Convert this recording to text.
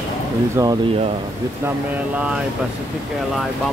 These are the Vietnam Airlines, Pacific Airlines.